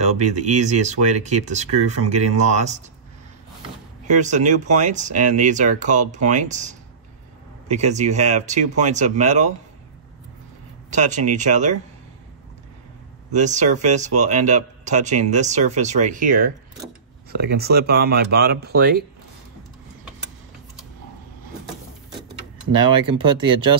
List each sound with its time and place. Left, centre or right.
0.0 s speech: centre
4.0 s speech: centre
10.9 s speech: centre
13.3 s speech: centre
23.4 s speech: centre